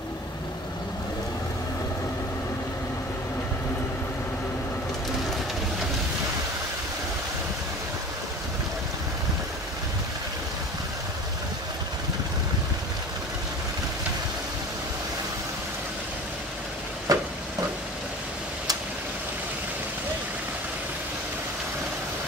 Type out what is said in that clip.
(no speech)